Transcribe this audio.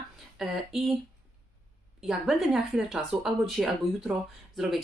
I jak będę miała chwilę czasu, albo dzisiaj, albo jutro, zrobię.